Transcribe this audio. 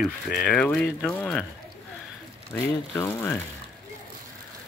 You fair? What are you doing? What are you doing?